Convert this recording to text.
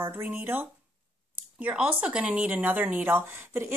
Embroidery needle. You're also going to need another needle that